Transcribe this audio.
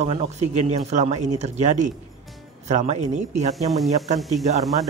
Oksigen yang selama ini terjadi. Selama ini pihaknya menyiapkan 3 armada.